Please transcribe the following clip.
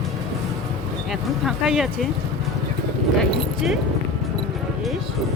এখন ফাঁকাই আছে। এটাই হচ্ছে মন্দিরের।